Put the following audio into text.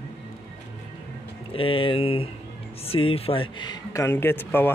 and see if I can get power.